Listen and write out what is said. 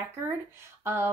Record of